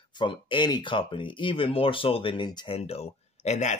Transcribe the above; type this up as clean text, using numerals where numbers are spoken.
from any company, even more so than Nintendo. And that